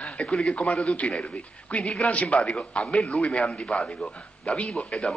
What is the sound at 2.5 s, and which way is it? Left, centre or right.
A man's voice, centre.